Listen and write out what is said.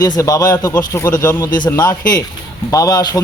দিয়েছে, বাবা এত কষ্ট করে জন্ম দিয়েছে, না খেয়ে বাবা।